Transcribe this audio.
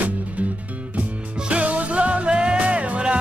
Sure was lonely.